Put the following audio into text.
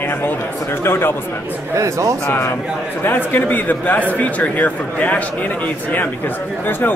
And hold it. So there's no double spends. That is awesome. So that's going to be the best feature here for Dash in an ATM because there's no